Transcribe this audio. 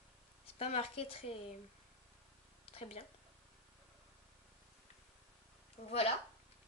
C'est pas marqué très, très bien. Donc voilà.